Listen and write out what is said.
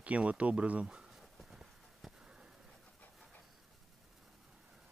Таким вот образом.